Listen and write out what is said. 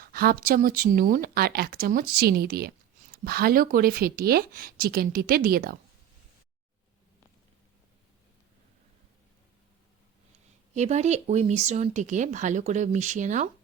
Half চামচ নুন আর 1 চামচ চিনি দিয়ে ভালো করে ফেটিয়ে চিকেনটিতে দিয়ে দাও। এবারে ওই মিশ্রণটিকে ভালো করে মিশিয়ে নাও।